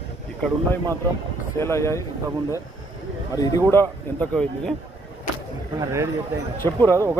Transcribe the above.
ఇక్కడ ఉన్నాయి మాత్రం సేల్ అయ్యాయి ఇంతకుముందే. మరి ఇది కూడా ఎంతకు అయింది? రేటు చెప్తే చెప్పు రాదు.